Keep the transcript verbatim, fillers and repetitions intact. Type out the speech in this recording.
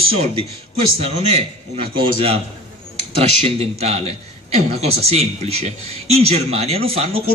soldi. Questa non è una cosa trascendentale, è una cosa semplice. In Germania lo fanno con